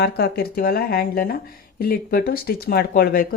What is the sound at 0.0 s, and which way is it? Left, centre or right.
A woman's voice, left.